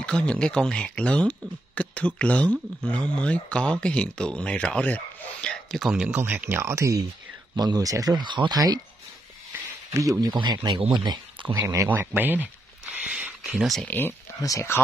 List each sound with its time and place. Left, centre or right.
0.0 s speech: centre
5.8 s speech: centre
6.1 s speech: right
7.5 s speech: right
8.2 s speech: right
8.5 s speech: right
10.2 s speech: right
11.6 s speech: right
11.9 s speech: right
13.6 s speech: centre
13.8 s speech: left
14.4 s speech: left